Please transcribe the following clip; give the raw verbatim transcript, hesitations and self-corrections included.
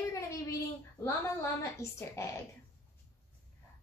We're going to be reading Llama Llama Easter Egg.